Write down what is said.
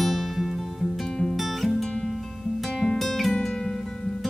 (no speech)